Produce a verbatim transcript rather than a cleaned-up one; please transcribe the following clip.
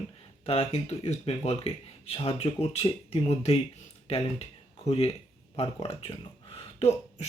তারা কিন্তু ইস্টবেঙ্গলকে সাহায্য করছে ইতিমধ্যেই ট্যালেন্ট খুঁজে বার করার জন্য। তো।